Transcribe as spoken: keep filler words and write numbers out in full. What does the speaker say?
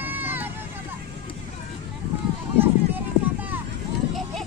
Coba dulu, coba. Coba sendiri, coba.